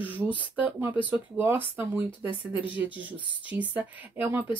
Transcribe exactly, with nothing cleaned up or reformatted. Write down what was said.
Justa, uma pessoa que gosta muito dessa energia de justiça, é uma pessoa